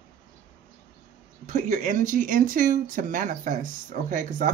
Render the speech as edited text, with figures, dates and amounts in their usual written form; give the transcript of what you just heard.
put your energy into to manifest, okay? Because I